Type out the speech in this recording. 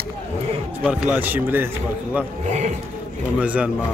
تبارك الله هادشي مليح تبارك الله، ومازال ما.